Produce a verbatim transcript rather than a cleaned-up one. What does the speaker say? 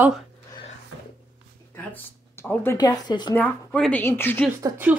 That's all the guesses. Now we're gonna introduce the two.